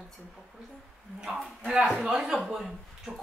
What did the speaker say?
Un po' così. No, ragazzi, cose sono buone.